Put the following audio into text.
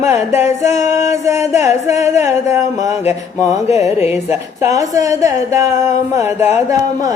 ம த ச ச த ச த த ம க ம க ரே ச ச ச த த ம த த ம.